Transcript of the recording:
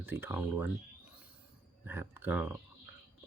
สีทองล้วน นะครับ ก็